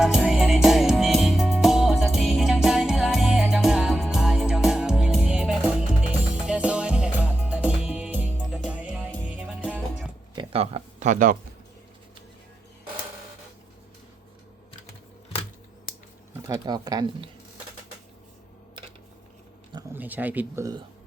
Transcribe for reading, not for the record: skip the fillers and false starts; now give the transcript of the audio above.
ใจในใจพี่โอ้สตรีจังใจลายเจ้างามลายเจ้างามอีหลีแม่คนดีแต่สวยในปัตตานี ใจไอ้มัน แกะต่อครับ ถอดดอก ถอดดอกกัน ไม่ใช่ผิดเบอร์